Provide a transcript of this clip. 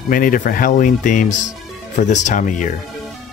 Many different Halloween themes for this time of year.